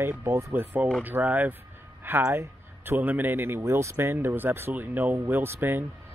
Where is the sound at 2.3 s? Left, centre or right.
Right.